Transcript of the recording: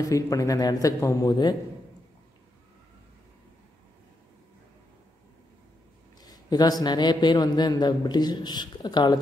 Feel பண்ணியிருந்தேன் அந்த இடத்துக்கு போகும்போது. Because நிறைய பேர் வந்து இந்த பிரிட்டிஷ் காலத்து.